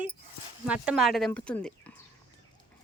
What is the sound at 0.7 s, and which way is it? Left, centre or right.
Speech, centre.